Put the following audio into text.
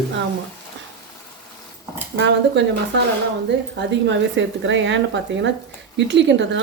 ஆமாம், நான் வந்து கொஞ்சம் மசாலாலாம் வந்து அதிகமாகவே சேர்த்துக்கிறேன். ஏன்னு பார்த்தீங்கன்னா இட்லிக்குன்றதுனால.